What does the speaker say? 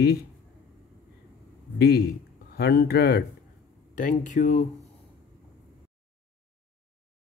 D 100. Thank you.